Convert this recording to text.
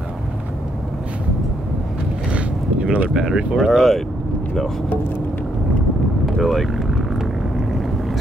You have another battery for it? All right. No. They're like.